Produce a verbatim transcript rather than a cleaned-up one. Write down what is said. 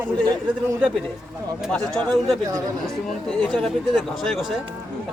এটা দিবেন উল্টা পিঠে, মাছের চটা উল্টা পিঠ দিবেন। এই চটা পিঠ দিলে ঘষায় ঘষায়।